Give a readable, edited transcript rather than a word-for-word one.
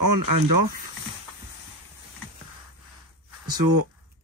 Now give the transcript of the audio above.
On and off. So